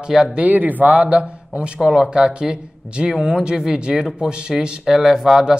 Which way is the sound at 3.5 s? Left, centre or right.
Centre.